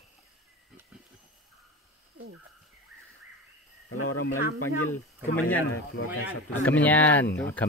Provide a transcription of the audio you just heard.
Kalau orang Melayu panggil kemenyan. Keluarkan satu Kemenyan.